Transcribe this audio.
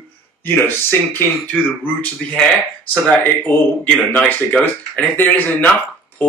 you know, sink into the roots of the hair so that it all, you know, nicely goes. And if there isn't enough, pour